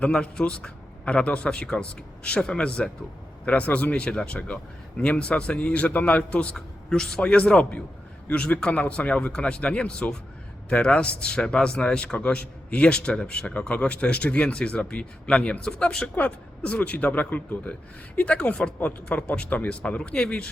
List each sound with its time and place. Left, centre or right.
0.0 s a man's voice: centre
3.4 s a man's voice: left
3.9 s a man's voice: centre